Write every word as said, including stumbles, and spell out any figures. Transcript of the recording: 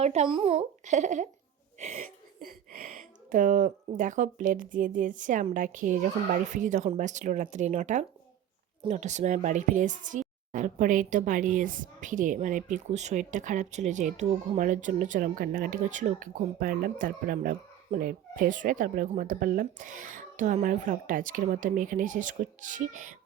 ঠাম্মু। তো দেখো প্লেট দিয়ে দিয়েছে। আমরা খেয়ে যখন বাড়ি ফিরি তখন বাজছিল রাত্রি নটা। নটার সময় বাড়ি ফিরে এসেছি। তারপরে এই তো বাড়ি এস ফিরে মানে পিকুর শরীরটা খারাপ ছিল যেহেতু, ও ঘুমানোর জন্য চরম কান্নাকাটি করছিলো, ওকে ঘুম পাড়ালাম। তারপর আমরা মানে ফ্রেশ হয়ে তারপরে ঘুমাতে পারলাম। তো আমার ভ্লগটা আজকের মতো আমি এখানেই শেষ করছি।